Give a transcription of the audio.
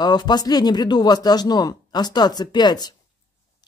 В последнем ряду у вас должно остаться 5